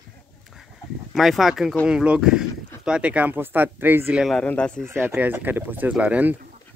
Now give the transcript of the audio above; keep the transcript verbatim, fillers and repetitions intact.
Mai fac încă un vlog, toate că am postat trei zile la rând, asta este a treia zi care postez la rând.